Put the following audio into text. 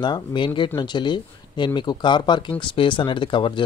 Main gate నుంచి వెళ్ళి నేను మీకు car parking space అనేది కవర్.